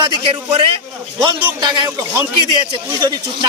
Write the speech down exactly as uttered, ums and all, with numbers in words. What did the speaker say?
সাংবাদিকের উপরে বন্দুক টাঙায় ওকে হুমকি দিয়েছে, তুই যদি চুপ না।